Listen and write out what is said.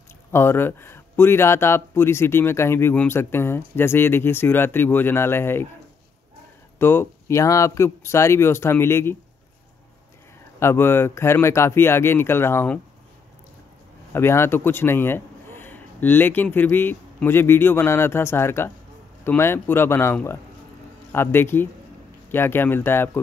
और पूरी रात आप पूरी सिटी में कहीं भी घूम सकते हैं। जैसे ये देखिए शिवरात्रि भोजनालय है एक, तो यहाँ आपको सारी व्यवस्था मिलेगी। अब खैर मैं काफ़ी आगे निकल रहा हूँ, अब यहाँ तो कुछ नहीं है, लेकिन फिर भी मुझे वीडियो बनाना था शहर का, तो मैं पूरा बनाऊँगा। आप देखिए क्या क्या मिलता है आपको।